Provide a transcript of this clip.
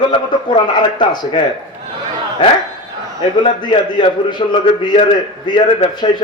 মতো কোরআন আরেকটা আছে। হ্যাঁ, এগুলা দিয়া দিয়া পুরুষের লগে বিয়ারে বিয়ারে ব্যবসা।